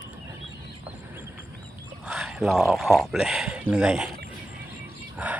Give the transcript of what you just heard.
รอหอบเลย เหนื่อย